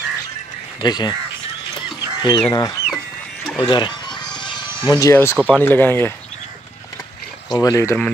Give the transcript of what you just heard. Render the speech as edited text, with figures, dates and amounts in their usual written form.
देखें ये जो ना उधर मुंजी है, उसको पानी लगाएंगे, वो वाली उधर।